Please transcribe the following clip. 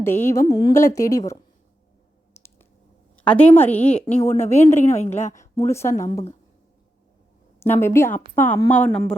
தெய்வம் உங்களை தேடி வரும். அதே மாதிரி நீங்கள் ஒன்று வேண்டுறீங்கன்னு வைங்களேன், முழுசாக நம்புங்க. நம்ம எப்படி அப்பா அம்மாவை நம்புகிறோம்.